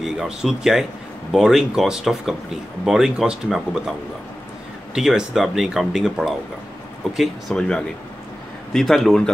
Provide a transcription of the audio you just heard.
लगेगा। और सूद क्या है? Borrowing cost of company. Borrowing cost मैं आपको बताऊंगा, ठीक है, वैसे तो आपने अकाउंटिंग में पढ़ा होगा। ओके, समझ में आ गई। तो ये था लोन का।